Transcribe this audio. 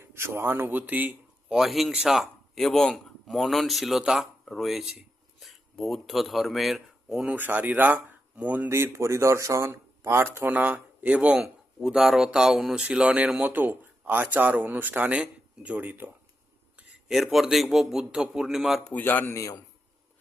সহানুভূতি, অহিংসা এবং মননশীলতা রয়েছে। বৌদ্ধ ধর্মের অনুসারীরা মন্দির পরিদর্শন, প্রার্থনা এবং উদারতা অনুশীলনের মতো আচার অনুষ্ঠানে জড়িত। এরপর দেখব বুদ্ধ পূর্ণিমার পূজার নিয়ম।